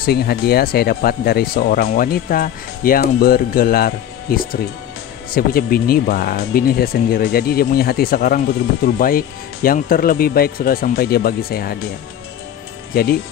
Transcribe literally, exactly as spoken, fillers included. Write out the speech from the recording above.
Hadiah saya dapat dari seorang wanita yang bergelar istri. Saya punya bini bah, bini saya sendiri. Jadi dia punya hati sekarang betul-betul baik, yang terlebih baik sudah sampai dia bagi saya hadiah. Jadi.